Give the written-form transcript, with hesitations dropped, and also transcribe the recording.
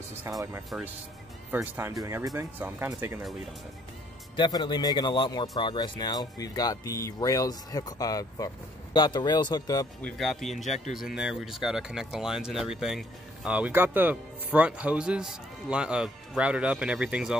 This is kind of like my first time doing everything, so I'm kind of taking their lead on it. Definitely making a lot more progress now. We've got the rails hooked up. We've got the injectors in there. We just got to connect the lines and everything. We've got the front hoses routed up and everything's all